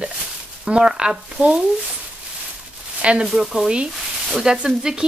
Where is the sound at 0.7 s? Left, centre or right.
Centre.